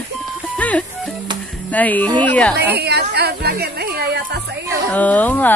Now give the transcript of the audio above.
Nahihiya. Nahihiya, vlogger, nahihiya yata sa iyo. Oo nga.